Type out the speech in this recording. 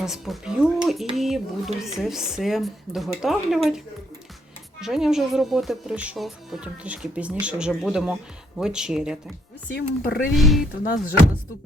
Зараз поп'ю і буду це все доготавлювати. Женя вже з роботи прийшов, потім трішки пізніше вже будемо вечеряти. Усім привіт! У нас вже наступний.